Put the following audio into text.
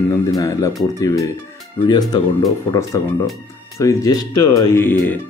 ಇನ್ನೊಂದು ದಿನ ಎಲ್ಲ ಪೂರ್ತಿ ವೀಡಿಯೋಸ್ ತೊಗೊಂಡು, ಫೋಟೋಸ್ ತೊಗೊಂಡು. ಸೊ ಇದು ಜಸ್ಟ್ ಈ.